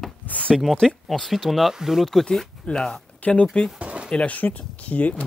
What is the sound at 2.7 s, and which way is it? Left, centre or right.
Speech, left.